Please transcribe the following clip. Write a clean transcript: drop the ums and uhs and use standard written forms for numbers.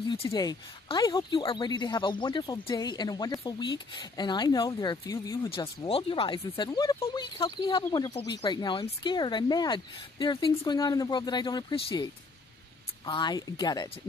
You today? I hope you are ready to have a wonderful day and a wonderful week. And I know there are a few of you who just rolled your eyes and said, wonderful week? How can you have a wonderful week right now? I'm scared. I'm mad. There are things going on in the world that I don't appreciate. I get it.